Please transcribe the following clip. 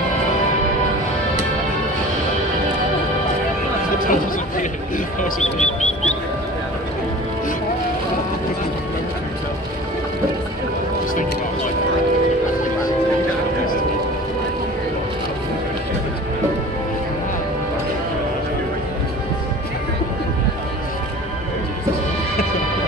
That wasn't me. That wasn't me. Just thinking about like.